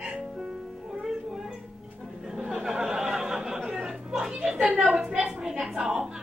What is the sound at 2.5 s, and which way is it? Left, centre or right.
Chatter, centre.